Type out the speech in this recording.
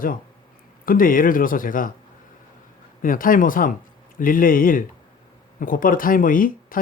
근데 예를 들어서 제가 그냥 타이머 3, 릴레이 1, 곧바로 타이머 2,